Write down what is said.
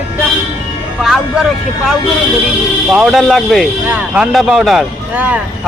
Powder, সে পাউডারও ধরে। Powder লাগবে? হ্যাঁ। ঠান্ডা পাউডার। হ্যাঁ।